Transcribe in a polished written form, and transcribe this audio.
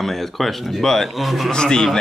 Ass question, but Steve.